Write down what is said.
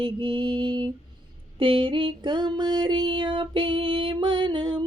तेरी कमरिया पे मन.